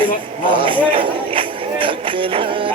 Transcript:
थकला.